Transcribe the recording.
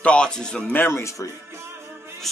thoughts and some memories for you.